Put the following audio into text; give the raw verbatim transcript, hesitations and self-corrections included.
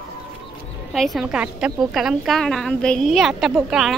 Guys, നമുക്ക് അത്തപ്പൂക്കളം കാണാം. വലിയ അത്തപ്പൂക്കളാണ്.